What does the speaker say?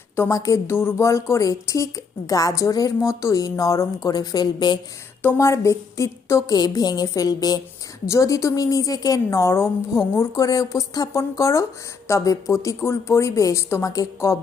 তোমাকে দুর্বল করে ঠিক গাজরের মতোই নরম করে ফেলবে, তোমার ব্যক্তিত্বকে ভেঙে ফেলবে। যদি তুমি নিজেকে নরম ভঙ্গুর করে উপস্থাপন করো, তবে প্রতিকূল পরিবেশ তোমাকে।